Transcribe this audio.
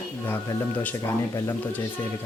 బెల్లం దోశ కానీ బెల్లంతో చేసేవి.